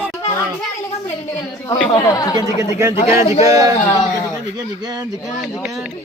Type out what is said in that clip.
Chicken chicken chicken chicken chicken chicken chicken chicken chicken chicken.